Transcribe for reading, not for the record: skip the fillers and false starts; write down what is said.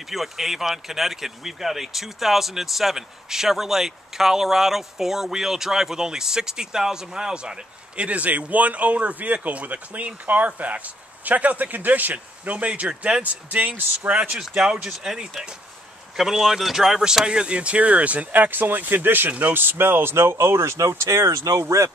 Buick, Avon, Connecticut. We've got a 2007 Chevrolet Colorado four-wheel drive with only 60,000 miles on it. It is a one-owner vehicle with a clean Carfax. Check out the condition. No major dents, dings, scratches, gouges, anything. Coming along to the driver's side here, the interior is in excellent condition. No smells, no odors, no tears, no rips.